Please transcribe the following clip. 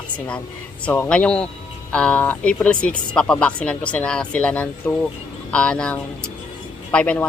Vaksinan. So, ngayong April 6, papabaksinan ko sila ng 5 and 1.